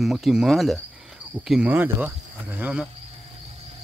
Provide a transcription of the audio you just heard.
Que manda, o que manda, ó, arranhando, ó.